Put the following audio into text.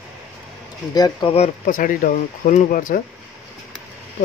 Back cover पछाडि खोल्नुपर्छ।